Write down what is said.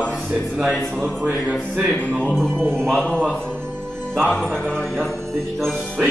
切ないその声が西部の男を惑わせ、ダコタからやってきた。